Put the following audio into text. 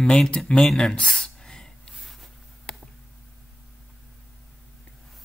Maintenance.